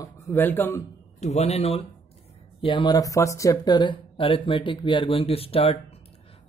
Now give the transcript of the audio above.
Welcome to one and all. ये हमारा first chapter है arithmetic. We are going to start.